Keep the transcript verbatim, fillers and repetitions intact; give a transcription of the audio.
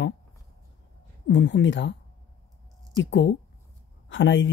문호입니다. 입구 하나.